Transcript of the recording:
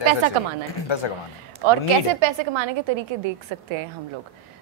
पैसा कमाना है, पैसा कमाना है। और कैसे पैसे कमाने के तरीके देख सकते हैं हम लोग।